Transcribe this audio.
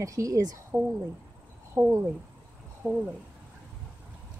That he is holy, holy, holy.